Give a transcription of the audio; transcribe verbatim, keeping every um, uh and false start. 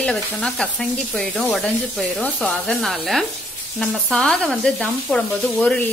வச்சோம்னா கசங்கி போயிடும், உடஞ்சி போயிடும். ஸோ அதனால நம்ம சாதம் வந்து தம் போடும்போது ஒரு